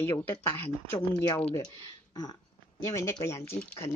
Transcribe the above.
有的戴很重要的啊，因為那個眼睛可能。